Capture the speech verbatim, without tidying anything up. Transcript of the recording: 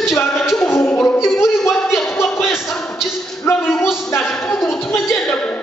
Ikibando cy'ubuhunguro, imvura igwa, ngiye kuvuga ko Yesu ari umukiza. None uyu munsi ndaje kuvuga ubutumwa ngenda mu.